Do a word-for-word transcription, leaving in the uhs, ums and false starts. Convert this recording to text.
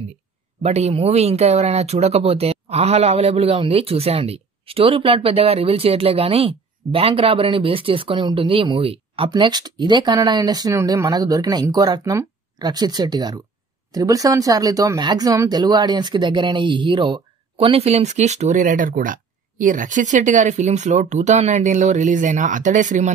But ఈ movie ఇంకా ఎవరైనా చూడకపోతే ఆహాలో అవైలబుల్ గా ఉంది, చూసేయండి. స్టోరీ ప్లాట్ పెద్దగా రివీల్ చేయట్లే గానీ బ్యాంక్ రాబరీని బేస్ చేసుకుని ఉంటుంది ఈ movie. Up next ఇదే కన్నడ ఇండస్ట్రీ నుండి మనకు దొరికిన ఇంకో రత్నం రక్షిత్ శెట్టి గారు. Triple seven చార్లీతో maximum Telugu audience కి దగ్గరైన ఈ హీరో కొన్ని ఫిలిమ్స్ కి స్టోరీ రైటర్ కూడా. ఈ రక్షిత్ శెట్టి గారి ఫిలిమ్స్ లో two thousand nineteen లో రిలీజ్ అయిన అతడే శ్రీమన్.